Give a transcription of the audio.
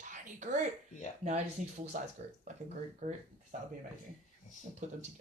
Tiny Groot. Yeah. No, I just need full size Groot, like a Groot Groot, because that would be amazing. And put them together.